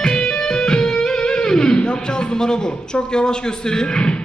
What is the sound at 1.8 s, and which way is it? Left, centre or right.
A man's voice, left.